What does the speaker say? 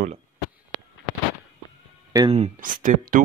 In step 2.